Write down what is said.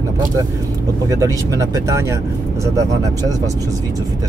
Naprawdę odpowiadaliśmy na pytania zadawane przez Was, przez widzów i też